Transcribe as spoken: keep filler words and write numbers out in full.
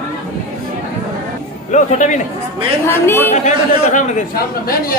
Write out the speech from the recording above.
लो छोटा भी नहीं।